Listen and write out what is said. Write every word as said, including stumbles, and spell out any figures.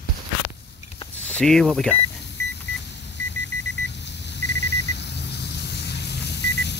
See what we got.